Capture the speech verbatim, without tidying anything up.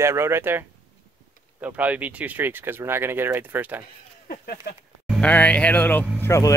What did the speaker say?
That road right there? There'll probably be two streaks because we're not gonna get it right the first time. All right, had a little trouble there.